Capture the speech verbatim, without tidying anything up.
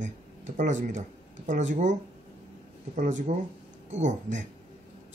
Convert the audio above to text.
네, 더 빨라집니다. 더 빨라지고, 더 빨라지고, 끄고, 네.